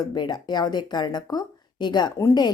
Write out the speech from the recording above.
ಬೇಡ ಯಾವುದೇ ಕಾರಣಕ್ಕೂ. ಈಗ ಉಂಡೆ.